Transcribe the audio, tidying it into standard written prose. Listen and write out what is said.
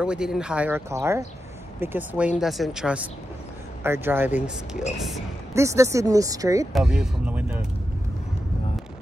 We didn't hire a car because Wayne doesn't trust our driving skills. This is the Sydney Street. Our view from the window.